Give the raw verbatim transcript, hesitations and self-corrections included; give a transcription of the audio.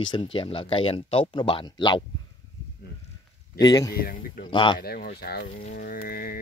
Sinh cho em là cây anh tốt, nó bền lâu. Ừ. Gì vậy? Đang biết đường à. Để không sợ.